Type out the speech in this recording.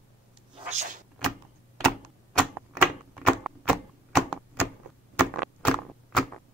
(no speech)